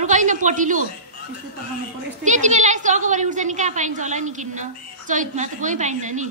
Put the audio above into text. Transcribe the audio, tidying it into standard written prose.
होइन पटिलो। त्यति बेला यस्तो अकबरे खुर्सानी कहाँ पाइन्छ होला नि किन्न? चैतमा त कोही पाइन्छ नि।